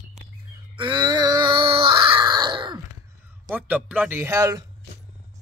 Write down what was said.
What the bloody hell?